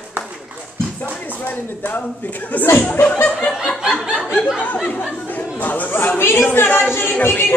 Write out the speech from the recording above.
Somebody's writing it down because Somebody's not actually picking.